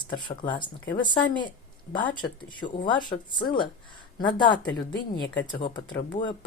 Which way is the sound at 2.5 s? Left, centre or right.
Centre.